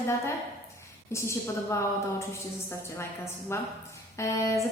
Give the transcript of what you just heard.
Datę. Jeśli się podobało, to oczywiście zostawcie lajka, suba.